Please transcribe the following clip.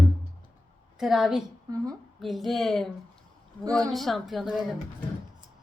Teravih. Hı hı. Bildim. Bu oyunun şampiyonu benim.